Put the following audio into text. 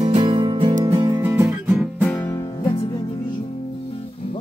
Я тебя не вижу.